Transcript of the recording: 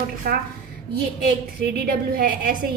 Motor का। ये एक 3DW है। ऐसे।